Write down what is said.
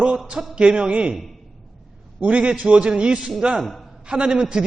첫 계명이 우리에게 주어지는 이 순간 하나님은 드디어